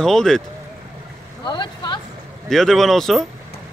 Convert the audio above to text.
Hold it. Hou het vast. The other one also.